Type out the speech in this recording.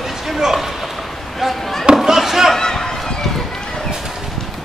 Hiç kim yok. Taşı.